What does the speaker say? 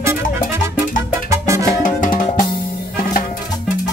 (no speech)